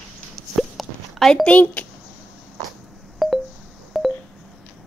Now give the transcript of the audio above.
I think.